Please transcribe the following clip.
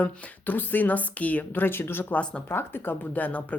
труси, носки. До речі, дуже класна практика буде, наприклад.